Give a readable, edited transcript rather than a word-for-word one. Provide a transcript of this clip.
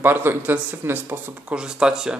Bardzo intensywny sposób korzystacie.